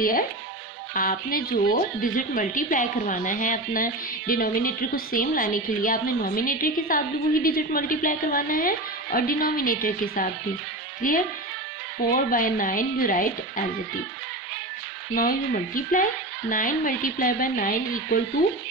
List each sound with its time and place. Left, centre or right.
0.9 s a woman's voice: left
15.1 s a woman's voice: left